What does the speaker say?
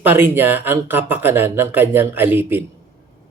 Pa rin niya ang kapakanan ng kanyang alipin.